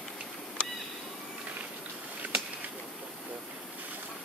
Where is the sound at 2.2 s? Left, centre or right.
Right.